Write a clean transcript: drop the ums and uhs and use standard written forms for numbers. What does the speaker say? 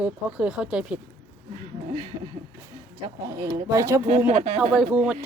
เพราะเคยเข้าใจผิด เจ้าของเองหรือเปล่า ใบชะพูหมด เอาใบพลูมา